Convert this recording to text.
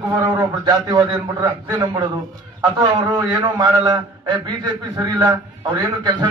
ಕುಮಾರ್ ಅವರು ಒಬ್ರು ಜಾತಿವಾದಿ ಅಂದ್ಬಿಟ್ರೆ ಅದೇ ನಂಬಿಡೋದು, ಅಥವಾ ಅವರು ಏನೋ ಮಾಡಲ್ಲ, ಬಿಜೆಪಿ ಸರಿ ಇಲ್ಲ, ಅವ್ರೇನು ಕೆಲಸ.